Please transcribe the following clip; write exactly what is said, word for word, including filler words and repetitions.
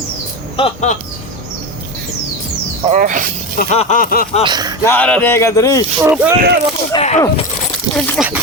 Naara de ka diri.